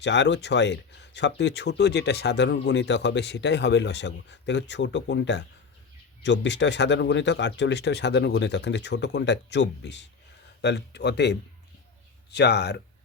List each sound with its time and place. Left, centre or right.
0.0 s speech: left